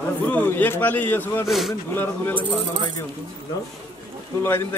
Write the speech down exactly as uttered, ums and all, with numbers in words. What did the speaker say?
गुरु एक पालि यसो गर्दै हुन्छ नि, दुला र दुलेलाई लगाइदियो हुन्छ। त्यो लगाइदिउँ।